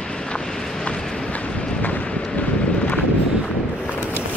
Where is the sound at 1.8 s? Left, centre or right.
Left.